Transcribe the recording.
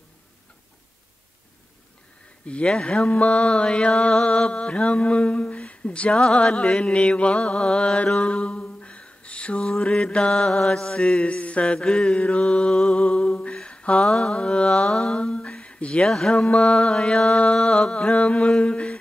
यह माया भ्रम जाल निवारो, सूरदास सगरो। हाँ, यह माया भ्रम।